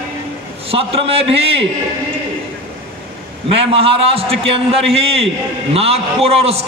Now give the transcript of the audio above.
सत्र में भी मैं महाराष्ट्र के अंदर ही नागपुर और उसके